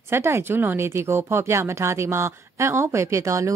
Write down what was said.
ဇက်တိုက်ကျူးလွန်နေသည်ကို ဖော်ပြမထားသည်မှာ အံ့ဩဖွယ်ဖြစ်သောလူ